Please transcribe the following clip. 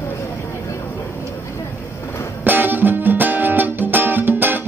(no speech)